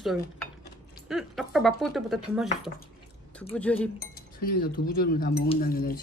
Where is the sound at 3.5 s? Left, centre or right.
Centre.